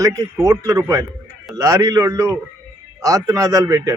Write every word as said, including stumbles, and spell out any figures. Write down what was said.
నెలకి కోట్ల రూపాయలు లారీలోళ్ళు ఆర్తనాదాలు పెట్టారు.